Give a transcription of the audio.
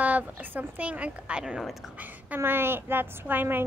Something. I don't know what it's called. And that's why my